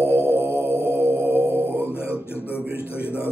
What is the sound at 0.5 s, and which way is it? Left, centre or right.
Mantra, left.